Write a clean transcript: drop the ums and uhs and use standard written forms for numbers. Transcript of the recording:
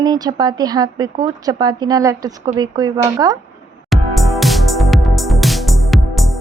ಚಪಾತಿ ಹಾಕಬೇಕು, ಚಪಾತಿನ ಲಟ್ಟಿಸ್ಕೋಬೇಕು ಇವಾಗ.